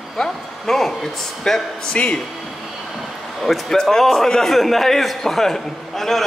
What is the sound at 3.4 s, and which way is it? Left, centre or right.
A man's voice, centre.